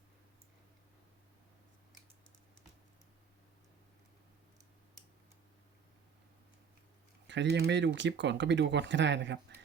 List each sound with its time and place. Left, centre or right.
7.3 s speech: right